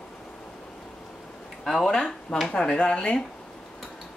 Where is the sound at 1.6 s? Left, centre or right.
Centre.